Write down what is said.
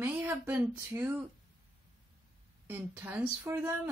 May have been too intense for them.